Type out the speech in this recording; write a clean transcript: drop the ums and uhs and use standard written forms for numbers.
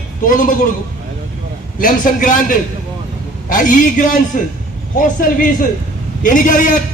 തോന്നുമ്പോ കൊടുക്കും. Lump sum grant, grants, hostel fees. എനിക്കറിയാം.